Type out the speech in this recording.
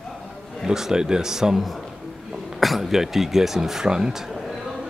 Looks like there's some VIP guests in front.